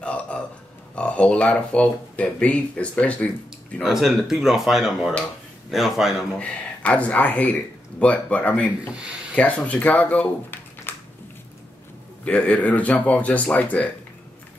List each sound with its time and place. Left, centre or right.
0.0 s burping: centre
0.9 s speech: centre
3.8 s speech: centre
6.3 s speech: centre
12.3 s speech: centre